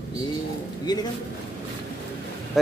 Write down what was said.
Iya, begini kan?